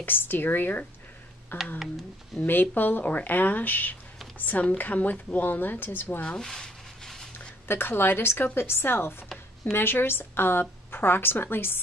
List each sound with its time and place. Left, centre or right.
0.0 s a woman's voice: left
6.2 s a sound: centre
7.6 s a woman's voice: left